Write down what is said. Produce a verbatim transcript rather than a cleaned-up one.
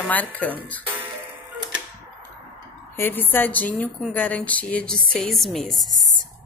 Marcando. Revisadinho com garantia de seis meses.